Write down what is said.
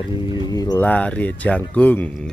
Lare Jangkung.